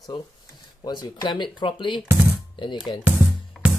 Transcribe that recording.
So once you clamp it properly, then you can